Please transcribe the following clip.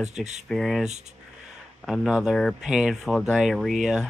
Experienced another painful diarrhea.